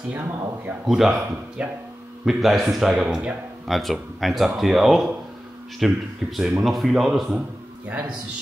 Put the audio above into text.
Die haben wir auch, ja. Gutachten. Ja. Mit Leistungssteigerung. Ja. Also 1.8T auch. Stimmt, gibt es ja immer noch viele Autos, ne? Ja, das ist.